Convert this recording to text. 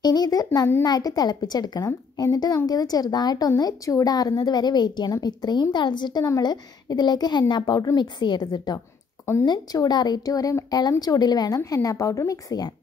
ഇനി ഇത് നന്നായിട്ട് തിളപ്പിച്ചെടുക്കണം. എന്നിട്ട് നമുക്കിത് ചെറുതായിട്ടൊന്ന് ചൂടാറുന്നത് വരെ വെയിറ്റ് ചെയ്യണം. ഇത്രയും തിളച്ചിട്ട് നമ്മൾ ഇതിലേക്ക് henna powder mix ചെയ്യരുത് കേട്ടോ. ഒന്ന് ചൂടാറിയിട്ട് ഒരു ഇളം ചൂടിൽ വേണം henna powder mix ചെയ്യാൻ.